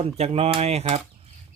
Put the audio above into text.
จักหน้อยครับ